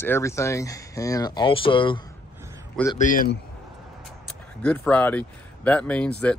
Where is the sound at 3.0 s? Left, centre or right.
Left.